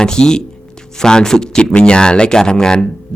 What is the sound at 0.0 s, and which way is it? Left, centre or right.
Speech, centre.